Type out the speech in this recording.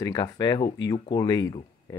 Trinca-ferro e o coleiro.